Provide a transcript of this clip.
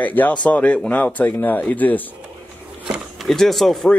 Y'all saw that when I was taking out. It just so fresh.